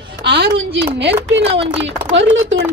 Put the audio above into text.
ಆರೊಂಜಿ ನೆರ್ಪಿನ ಒಂಜಿ ಪೊರ್ಲು.